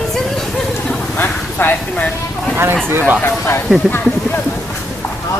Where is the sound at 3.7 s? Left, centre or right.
Centre.